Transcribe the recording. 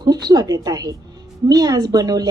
खूप स्वागत आहे. मी आज बनवले.